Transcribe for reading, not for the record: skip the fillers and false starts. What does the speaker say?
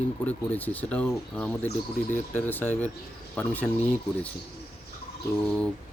করে করেছি, সেটাও আমাদের ডেপুটি ডিরেক্টরের সাহেবের পারমিশন নিয়েই করেছি। তো।